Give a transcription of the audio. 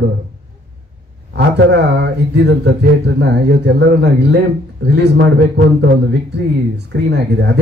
ಆ ಥರ ಇದ್ದಿದ್ದಂಥ ಥಿಯೇಟ್ರನ್ನ ಇವತ್ತೆಲ್ಲರೂ ನಾವು ಇಲ್ಲೇ ರಿಲೀಸ್ ಮಾಡಬೇಕು ಅಂತ ಒಂದು ವಿಕ್ಟ್ರಿ ಸ್ಕ್ರೀನ್ ಆಗಿದೆ. ಅದೇ.